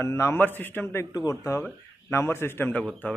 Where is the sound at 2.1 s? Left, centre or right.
Left.